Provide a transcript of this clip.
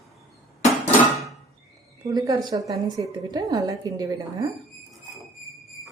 புளிக்கரைசல் தண்ணி சேர்த்து விட்டு நல்லா கிண்டி விடுங்க.